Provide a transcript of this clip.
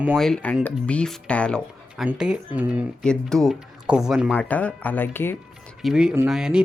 Oil and beef టాలో అంటే ఎద్దు కొవ్వు అనమాట. అలాగే ఇవి ఉన్నాయని.